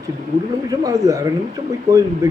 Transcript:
ஒரு நிமிஷமாவது அரை நிமிஷம் போய் கோயிலுக்கு போயிட்டு.